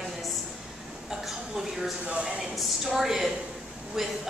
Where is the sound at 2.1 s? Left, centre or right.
Right.